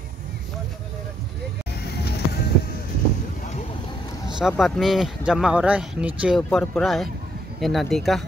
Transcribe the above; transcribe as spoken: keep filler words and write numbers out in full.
सब आदमी जमा हो रहा है, नीचे ऊपर पूरा है ये नदी का।